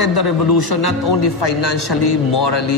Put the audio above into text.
The revolution not only financially, morally,